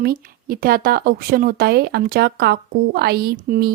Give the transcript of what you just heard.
इथे आता औक्षण होत आहे. आमच्या काकू, आई, मी.